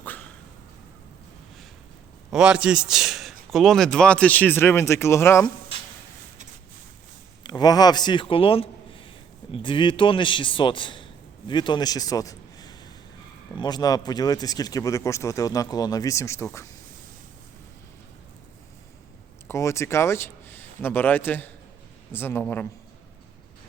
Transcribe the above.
Вартість колони 26 гривень за кілограм. Вага всіх колон 2 тонни 600. 2 тонни 600. Можна поділити, скільки буде коштувати одна колона. 8 штук. Кого цікавить, набирайте за номером.